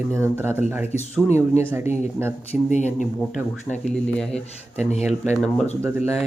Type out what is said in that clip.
नंतर आता लाडकी सून योजनेसाठी एकनाथ शिंदे यांनी मोठ्या घोषणा केलेली आहे. त्यांनी हेल्पलाईन नंबरसुद्धा दिला आहे.